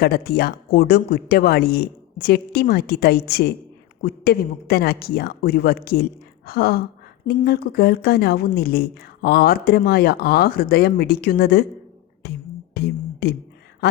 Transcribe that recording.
കടത്തിയ കൊടും കുറ്റവാളിയെ ജെട്ടി മാറ്റി തയ്ച്ച് കുറ്റവിമുക്തനാക്കിയ ഒരു വക്കീൽ. ഹാ, നിങ്ങൾക്കു കേൾക്കാനാവുന്നില്ലേ ആർദ്രമായ ആ ഹൃദയം മിടിക്കുന്നത്? Tim Tim Tim.